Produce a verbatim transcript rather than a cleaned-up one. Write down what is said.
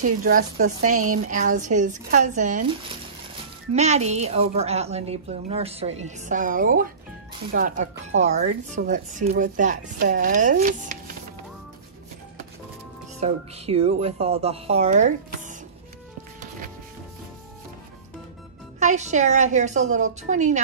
To dress the same as his cousin, Maddie, over at Lindybloom Nursery. So we got a card, so let's see what that says. So cute with all the hearts. Hi, Shara, here's a little twenty-nine.